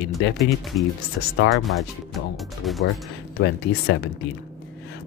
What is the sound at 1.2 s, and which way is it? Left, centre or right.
Speech, left.